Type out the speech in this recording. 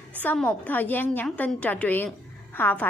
Sau một thời gian nhắn tin trò chuyện, họ phải.